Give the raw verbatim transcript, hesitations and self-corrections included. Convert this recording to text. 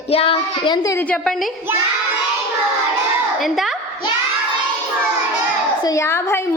Yeah ఎంత ఇది చెప్పండి? ఎంత? సో యాభై.